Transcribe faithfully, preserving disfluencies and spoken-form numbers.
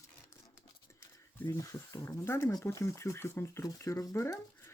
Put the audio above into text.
В іншу сторону. Далі ми потім цю всю конструкцію розберемо.